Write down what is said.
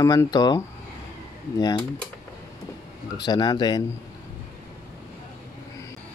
Naman to. Yan. Buksan natin.